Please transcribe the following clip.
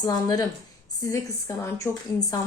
Aslanlarım, sizi kıskanan çok insan.